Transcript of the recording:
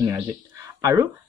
ইংৰাজীত। আৰু।